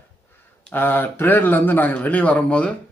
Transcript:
ட்ரேட்லேருந்து நாங்கள் வெளியே வரும்போது.